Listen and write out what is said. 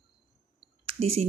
Di sini.